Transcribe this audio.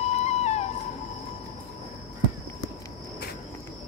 (no speech)